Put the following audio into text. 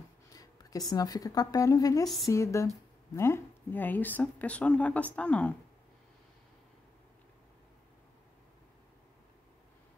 Porque senão fica com a pele envelhecida, né? E aí, isso a pessoa não vai gostar, não.